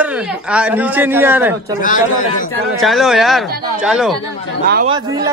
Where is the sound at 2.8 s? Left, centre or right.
Centre.